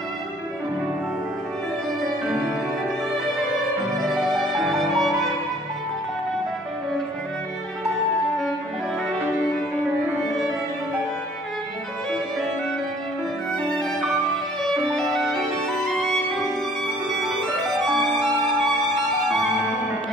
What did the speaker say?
(no speech)